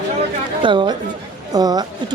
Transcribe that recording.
একটু।